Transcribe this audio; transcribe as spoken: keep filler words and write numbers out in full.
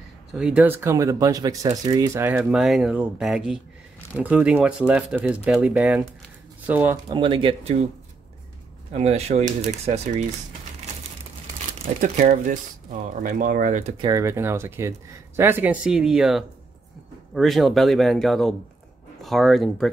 So he does come with a bunch of accessories. I have mine in a little baggie, including what's left of his belly band. So uh, I'm gonna get to, I'm gonna show you his accessories. I took care of this, uh, or my mom rather took care of it when I was a kid. So as you can see, the uh, original belly band got all hard and brittle.